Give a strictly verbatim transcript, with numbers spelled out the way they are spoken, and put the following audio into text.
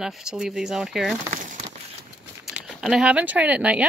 Enough to leave these out here. And I haven't tried it night yet.